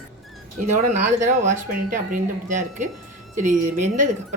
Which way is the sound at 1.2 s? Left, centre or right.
Right.